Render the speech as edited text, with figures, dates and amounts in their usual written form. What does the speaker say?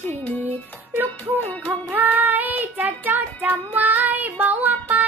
ชินี ลูกทุ่งของไทยจะจดจ๋ำไว้ บ่ว่าไป